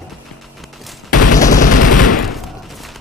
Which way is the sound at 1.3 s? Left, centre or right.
Left.